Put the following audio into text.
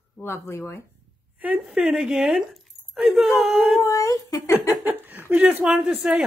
Lovely wife. And Finnegan. Hi, bud. We just wanted to say